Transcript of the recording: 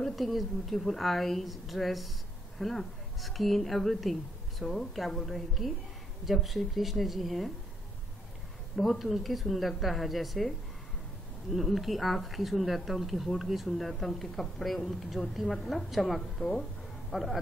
Everything is beautiful, eyes, dress, है ना, skin, everything. सो क्या बोल रहे हैं कि जब श्री कृष्ण जी हैं, बहुत उनकी सुंदरता है, जैसे उनकी आँख की सुंदरता, उनकी होठ की सुंदरता, उनके कपड़े, उनकी ज्योति मतलब चमक। तो और।